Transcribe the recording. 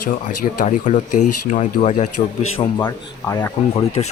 আজকের তারিখ হলো 23/9/2024 সোমবার, আর এখন ঘড়িতে।